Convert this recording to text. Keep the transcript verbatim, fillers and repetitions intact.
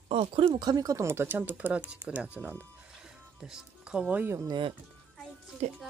あ、これも紙かと思ったらちゃんとプラスチックのやつなんだ。です。かわいいよね。で。